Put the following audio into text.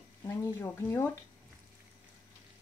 На нее гнет.